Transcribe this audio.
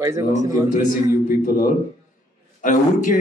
Impressing you people all. ఊరికే.